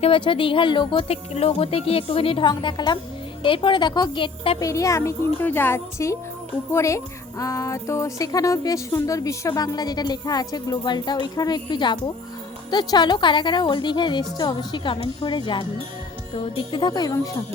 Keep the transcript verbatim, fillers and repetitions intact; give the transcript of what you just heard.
দেখতে পাচ্ছ দীঘার লোগো থেকে লোগোতে গিয়ে একটুখানি ঢং দেখালাম। এরপরে দেখো গেটটা পেরিয়ে আমি কিন্তু যাচ্ছি উপরে, তো সেখানেও বেশ সুন্দর বিশ্ব বাংলা যেটা লেখা আছে গ্লোবালটা, ওইখানেও একটু যাব। তো চলো, কারা কারা ওল্ড দীঘায় এসছো অবশ্যই কমেন্ট করে জানিও। তো দেখতে থাকো এবং সঙ্গে।